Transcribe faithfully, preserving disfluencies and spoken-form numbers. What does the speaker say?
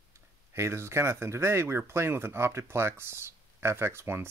Hey, this is Kenneth, and today we are playing with an Optiplex F X one.